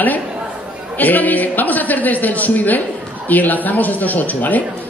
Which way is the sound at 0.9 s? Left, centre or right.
Left.